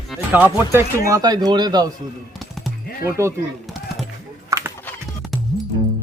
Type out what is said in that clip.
এই কাপড়টা একটু মাথায় ধরে দাও, শুধু ফটো তুলবো।